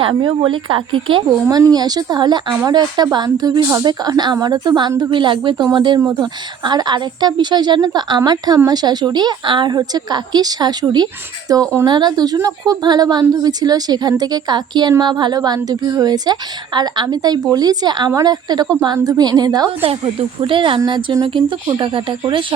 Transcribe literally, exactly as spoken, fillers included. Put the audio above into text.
আমিও বলি কাকিকে, বৌমা নিয়ে আসো, তাহলে আমারও একটা বান্ধবী হবে, কারণ আমারও তো বান্ধবী লাগবে তোমাদের মতন। আর আরেকটা বিষয় জানো তো, আমার ঠাম্মা শাশুড়ি আর হচ্ছে কাকির শাশুড়ি, তো ওনারা দুজনও খুব ভালো বান্ধবী ছিল। সেখান থেকে কাকি আর মা ভালো বান্ধবী হয়েছে। আর আমি তাই বলি যে আমারও একটা এরকম বান্ধবী এনে দাও। দেখো দুপুরে রান্নার জন্য কিন্তু খোঁটা কাটা করে।